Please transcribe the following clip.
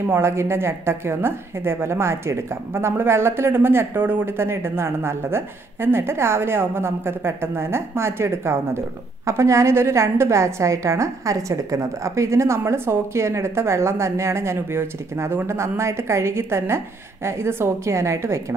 മുളകിന്റെ ഞെട്ടൊക്കെ ഒന്ന് ഇതേപോലെ മാറ്റിയെടുക്കാം. അപ്പം നമ്മൾ വെള്ളത്തിലിടുമ്പോൾ ഞെട്ടോട് കൂടി തന്നെ ഇടുന്നതാണ് നല്ലത്. എന്നിട്ട് രാവിലെ ആകുമ്പോൾ നമുക്കത് പെട്ടെന്ന് തന്നെ മാറ്റിയെടുക്കാവുന്നതേ ഉള്ളൂ. അപ്പോൾ ഞാനിതൊരു 2 ബാച്ചായിട്ടാണ് അരച്ചെടുക്കുന്നത്. അപ്പോൾ ഇതിന് നമ്മൾ സോക്ക് ചെയ്യാനെടുത്ത വെള്ളം തന്നെയാണ് ഞാൻ ഉപയോഗിച്ചിരിക്കുന്നത്. അതുകൊണ്ട് നന്നായിട്ട് കഴുകി തന്നെ ഇത് സോക്ക് ചെയ്യാനായിട്ട് വെക്കണം.